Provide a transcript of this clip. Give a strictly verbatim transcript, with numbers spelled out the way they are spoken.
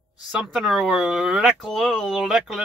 Something or.